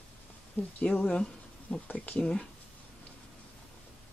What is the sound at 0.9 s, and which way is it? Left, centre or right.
Speech, left.